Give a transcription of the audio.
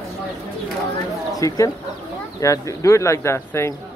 Chicken? Yeah, do it like that, same.